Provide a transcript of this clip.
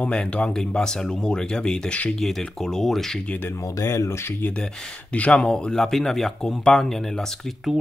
Momento, anche in base all'umore che avete, scegliete il colore, scegliete il modello, scegliete, diciamo, la penna vi accompagna nella scrittura.